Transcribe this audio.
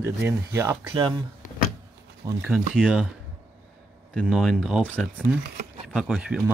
Ihr den hier abklemmen und könnt hier den neuen draufsetzen. Ich packe euch wie immer